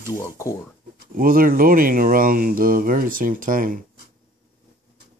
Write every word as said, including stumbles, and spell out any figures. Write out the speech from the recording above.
Dual core. Well, they're loading around the very same time.